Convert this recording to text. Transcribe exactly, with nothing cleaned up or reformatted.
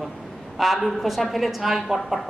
আলুর খোসা ফেলে ছাই পটপট।